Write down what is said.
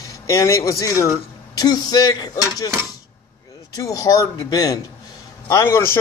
And it was either too thick or just too hard to bend. I'm going to show